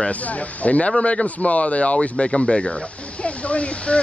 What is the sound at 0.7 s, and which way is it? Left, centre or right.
A man's voice, left.